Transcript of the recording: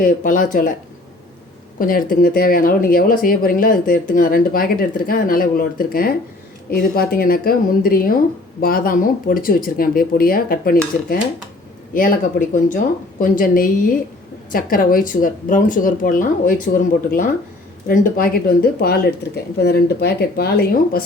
பலாச்சொலை கொஞ்சம் எடுத்துக்கங்க, தேவையான அளவு. நீங்கள் எவ்வளோ செய்ய போகிறீங்களோ அதுக்கு எடுத்துங்க. நான் 2 பாக்கெட் எடுத்திருக்கேன், அதனால் இவ்வளோ எடுத்திருக்கேன். இது பார்த்தீங்கன்னாக்கா முந்திரியும் பாதாமும் பொடிச்சு வச்சுருக்கேன், அப்படியே பொடியாக கட் பண்ணி வச்சுருக்கேன். ஏலக்காய் பொடி கொஞ்சம், கொஞ்சம் நெய், சர்க்கரை, white sugar, brown sugar போடலாம், ஒயிட் சுகரும் போட்டுக்கலாம். 2 பாக்கெட் வந்து பால் எடுத்திருக்கேன். இப்போ இந்த 2 பாக்கெட் பாலையும் ஃபஸ்ட்.